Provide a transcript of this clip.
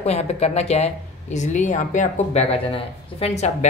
आपको यहाँ पे करना क्या है, इजीली यहाँ पे आपको बैक आ जाना है। तो फ्रेंड्स आप बैक।